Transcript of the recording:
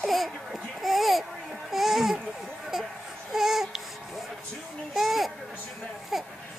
Two new starters in that.